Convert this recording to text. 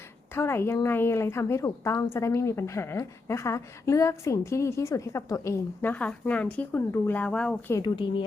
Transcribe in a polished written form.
เท่าไหร่ยังไงอะไรทำให้ถูกต้องจะได้ไม่มีปัญหานะคะ เลือกสิ่งที่ดีที่สุดให้กับตัวเองนะคะ งานที่คุณดูแล้วว่าโอเคดูดีมี